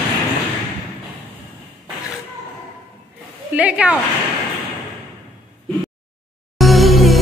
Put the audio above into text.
लेके आओ।